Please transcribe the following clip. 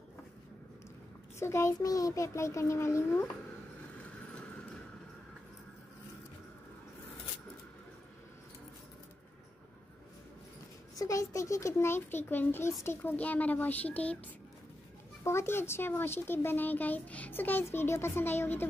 So guys मैं यहीं पे अप्लाई करने वाली हूँ। सो गाइस देखिए कितना ही फ्रीक्वेंटली स्टिक हो गया है हमारा वॉशी टेप्स। बहुत ही अच्छा वॉशी टेप बना है guys. So guys video पसंद आई होगी तो।